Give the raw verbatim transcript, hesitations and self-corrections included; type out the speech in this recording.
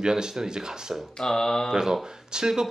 준비하는 시대는 이제 갔어요. 아. 그래서 칠 급.